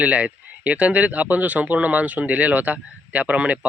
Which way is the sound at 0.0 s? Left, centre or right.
Right.